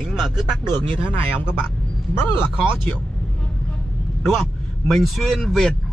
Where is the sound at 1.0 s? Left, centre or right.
Left.